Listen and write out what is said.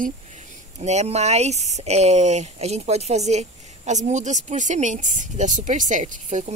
Né? Mas a gente pode fazer as mudas por sementes, que dá super certo. Que foi como